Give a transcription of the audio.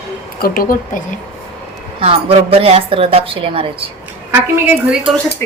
कटोकट पाहिजे. हां, बरोबर. हे अस्तर दाब शिलाई मारायची. काकी, मी काही घरी करू शकते?